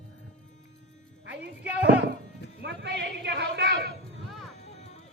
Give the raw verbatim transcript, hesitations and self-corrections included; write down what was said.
आई क्या हो मस्त येईल की हावडाव.